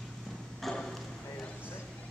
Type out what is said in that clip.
(no speech)